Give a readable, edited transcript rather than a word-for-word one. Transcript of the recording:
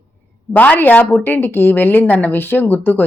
భార్య పుట్టింటికి వెళ్ళిందన్న విషయం గుర్తుకొచ్చింది.